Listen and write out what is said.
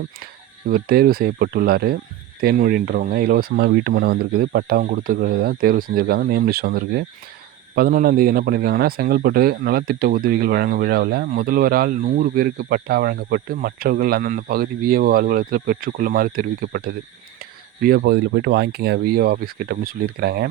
இவர் தேர்வு செய்யப்பட்டுள்ளார். தேன்மொழின்றவங்க இலவசமாக வீட்டு மனை வந்திருக்குது, பட்டாவும் கொடுத்துருக்கிறதா தேர்வு செஞ்சுருக்காங்க. நேம் லிஸ்ட் வந்திருக்கு. 11ஆம் தேதி என்ன பண்ணியிருக்காங்கன்னா, செங்கல்பட்டு நலத்திட்ட உதவிகள் வழங்கும் விழாவில் முதல்வரால் 100 பேருக்கு பட்டா வழங்கப்பட்டு மற்றவர்கள் அந்தந்த பகுதி விஏஓ அலுவலகத்தில் பெற்றுக்கொள்ளுமாறு தெரிவிக்கப்பட்டது. விஏஓ பகுதியில் போய்ட்டு வாங்கிக்கோங்க, விஏஓ ஆஃபீஸ் கிட்ட அப்படின்னு சொல்லியிருக்கிறாங்க.